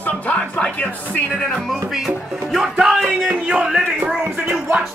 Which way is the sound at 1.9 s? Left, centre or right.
Centre.